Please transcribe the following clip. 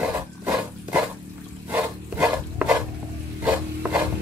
(no speech)